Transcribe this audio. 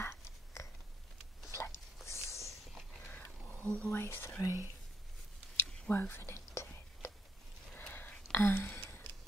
Flecks all the way through, woven into it, and.